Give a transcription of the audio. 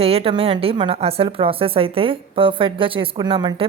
చేయటమే అండి మన అసలు ప్రాసెస్ అయితే. పర్ఫెక్ట్గా చేసుకున్నామంటే.